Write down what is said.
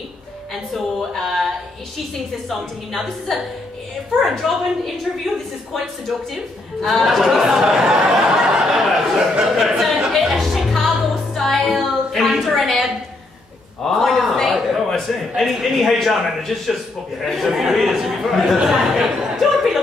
And so she sings this song to him. Now this is for a job interview, this is quite seductive. It's a Chicago style Cantor and Ebb kind of thing. Okay. Oh, I see. Any HR managers, just pop your hands over your ears. You'll be fine. Exactly. Don't be